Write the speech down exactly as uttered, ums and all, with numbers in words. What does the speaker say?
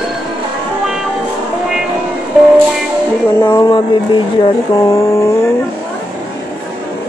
Hindi ko na mabibidyoan kung.